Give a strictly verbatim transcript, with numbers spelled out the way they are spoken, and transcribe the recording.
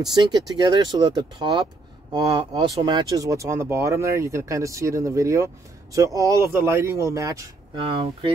Sync it together so that the top uh, also matches what's on the bottom there. You can kind of see it in the video. So all of the lighting will match, uh, create.